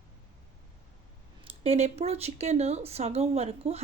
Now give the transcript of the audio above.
నేను ఎప్పుడూ చికెన్ సగం వరకు.